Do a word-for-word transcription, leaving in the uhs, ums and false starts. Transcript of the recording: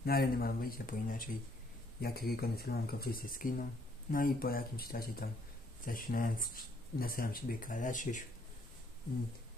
No ale nie mam wyjścia, bo inaczej jak Rikon i Sylwanka wszyscy zginą. No i po jakimś czasie tam zaczynają na samym siebie kaleczyć.